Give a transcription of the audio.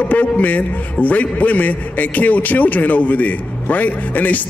Broke men, rape women, and kill children over there, right? And they